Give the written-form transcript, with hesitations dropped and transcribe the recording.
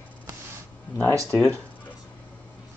Nice, dude.